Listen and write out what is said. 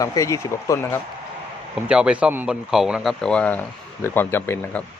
ทำแค่26ต้นนะครับ ผมจะเอาไปซ่อมบนเขานะครับ แต่ว่าด้วยความจำเป็นนะครับ